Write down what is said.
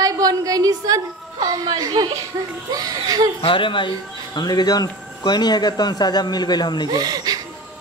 बन गई सन। हाँ माँ जी। अरे माई, हमने के जौन कोई नहीं है के तौन सजा मिल गई हमने के।